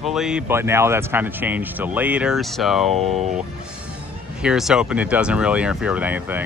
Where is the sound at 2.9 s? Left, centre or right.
Right.